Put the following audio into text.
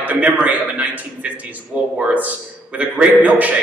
The memory of a 1950s Woolworths with a great milkshake.